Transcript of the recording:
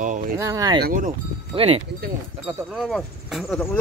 Oh, wis. Tenang ae. Nang ngono. Oke nih. Kenceng. Rodok rono, Bos. Rodok.